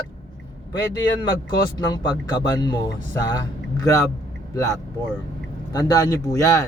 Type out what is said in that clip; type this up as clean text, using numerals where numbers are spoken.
Pwede yan mag-cause ng pagkaban mo sa Grab platform. Tandaan niyo po yan.